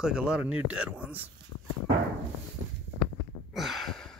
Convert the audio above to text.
Like a lot of new dead ones.